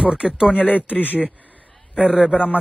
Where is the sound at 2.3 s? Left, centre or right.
Left.